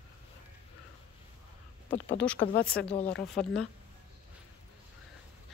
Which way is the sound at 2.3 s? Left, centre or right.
Left.